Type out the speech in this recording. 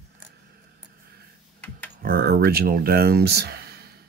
Our original domes.